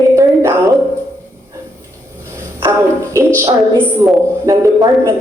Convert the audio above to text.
It turned out, ang HR mismo ng Department